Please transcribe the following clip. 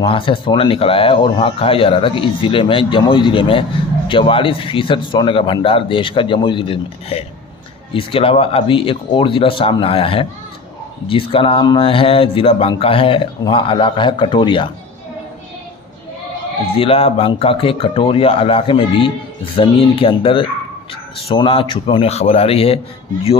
वहाँ से सोना निकल आया है और वहाँ कहा जा रहा था कि इस ज़िले में, जमुई ज़िले में 44% सोने का भंडार देश का जमुई ज़िले में है। इसके अलावा अभी एक और ज़िला सामने आया है जिसका नाम है ज़िला बांका है। वहाँ इलाका है कटोरिया। ज़िला बांका के कटोरिया इलाके में भी ज़मीन के अंदर सोना छुपे होने की खबर आ रही है। जो।